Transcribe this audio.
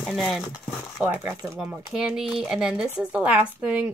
And then, oh, I forgot to one more candy. And then this is the last thing.